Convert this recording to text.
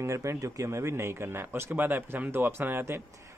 Fingerprint, जो कि हमें अभी नहीं करना है। उसके बाद आपके सामने दो ऑप्शन आ जाते हैं।